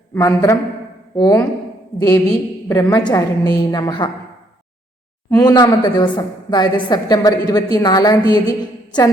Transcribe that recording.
മന്ത്രം ഓം ദേവി ബ്രഹ്മചാരിണ്യൈ നമഃ. മൂന്നാമത്തെ ദിവസം, അതായത് സെപ്റ്റംബർ 24-ാം തീയതി.